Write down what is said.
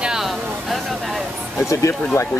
No, I don't know what that is. It's a different, like where